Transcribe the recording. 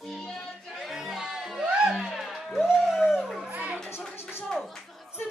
さあ、もう一回紹介しましょう。